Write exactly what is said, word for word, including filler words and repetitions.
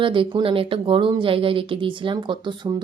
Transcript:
দেখুন, আমি একটা গরম জায়গায় রেখে দিয়েছিলাম, কত সুন্দর।